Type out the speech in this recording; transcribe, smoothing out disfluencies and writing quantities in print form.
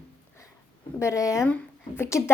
Беремо, викидаємо.